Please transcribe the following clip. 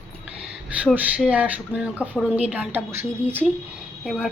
সর্ষে আর শুকনো লঙ্কা ফোড়ন দিয়ে ডালটা বসিয়ে দিয়েছি। এবার।